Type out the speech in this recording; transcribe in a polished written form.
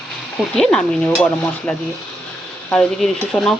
ফুটিয়ে নামিয়ে নেবো গরম মশলা দিয়ে। আর ওইদিকে রিশু সোনাও।